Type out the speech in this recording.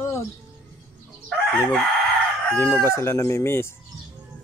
Hindi mo ba sila namimiss?